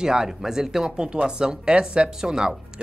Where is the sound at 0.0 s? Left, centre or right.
Centre.